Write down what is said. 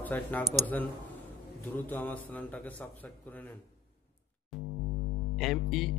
Subscribe না করছেন, দ্রুত আমার চ্যানেলটাকে সাবস্ক্রাইব করে নেন।